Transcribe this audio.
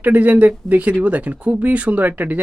একটা ডিজাইন দেখিয়ে দিব, দেখেন খুবই সুন্দর একটা ডিজাইন।